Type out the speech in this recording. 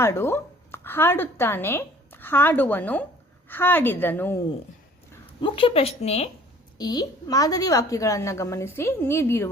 ಹಾಡು, ಹಾಡುತ್ತಾನೆ, ಹಾಡುವನು, ಹಾಡಿದನು. ಮುಖ್ಯ ಪ್ರಶ್ನೆ: ಈ ಮಾದರಿ ವಾಕ್ಯಗಳನ್ನು ಗಮನಿಸಿ. ನೀಡಿರುವ.